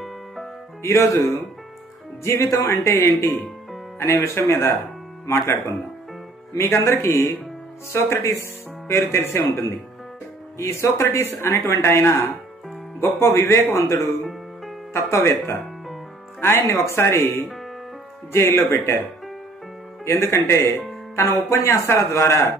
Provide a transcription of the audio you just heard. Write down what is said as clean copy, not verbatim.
ఈరోజు జీవితం అంటే ఏంటి అనే విషయం మీద మాట్లాడుకుందాం. మీకందరికీ సోక్రటీస్ పేరు తెలిసే ఉంటుంది. ఈ సోక్రటీస్ అనేటువంటి ఆయన గొప్ప వివేకవంతుడు, తత్వవేత్త. ఆయన్ని ఒకసారి జైల్లో పెట్టారు. ఎందుకంటే తన ఉపన్యాసాల ద్వారా.